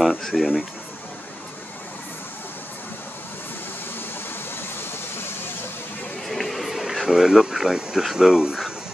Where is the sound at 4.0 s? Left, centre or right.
Left.